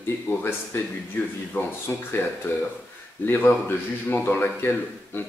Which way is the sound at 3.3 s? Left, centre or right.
Left.